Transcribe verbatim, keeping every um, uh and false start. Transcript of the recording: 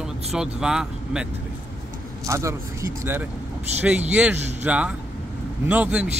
Co dwa metry. Adolf Hitler przejeżdża nowym.